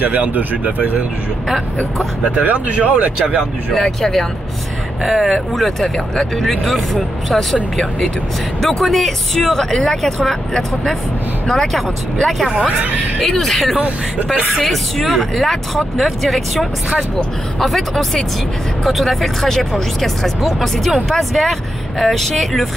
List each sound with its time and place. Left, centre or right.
0.0 s speech: right
2.3 s speech: right
3.7 s speech: centre
7.7 s speech: centre
12.7 s speech: right
13.2 s speech: centre